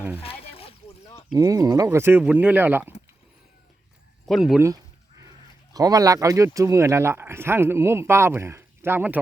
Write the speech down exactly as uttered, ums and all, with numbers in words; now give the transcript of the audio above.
ขายได้หดบุญเนาะ อืมเราก็ซื้อบุญอยู่แล้วล่ะ คนบุญ เขามาลักเอาอยุดซุมือนั่นล่ะทางมุมป้าพุ่นน่ะจ้างมันเถอะ